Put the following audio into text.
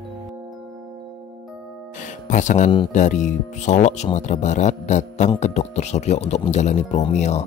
Pasangan dari Solok, Sumatera Barat datang ke Dr. Suryo untuk menjalani promil.